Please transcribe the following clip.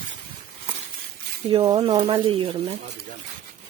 Yo, normalde yiyorum ben. Hadi canım.